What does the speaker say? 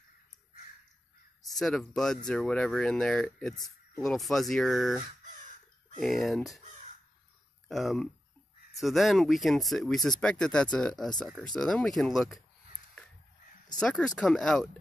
set of buds or whatever in there. It's a little fuzzier, and so then we suspect that that's a sucker. So then we can look. Suckers come out